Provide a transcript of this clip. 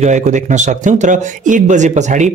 रहेको देख्न सक्थ्यौँ, तर 1 बजे पछाडि।